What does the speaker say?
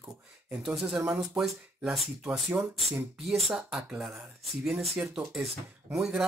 Entonces, hermanos, pues la situación se empieza a aclarar. Si bien es cierto, es muy grave.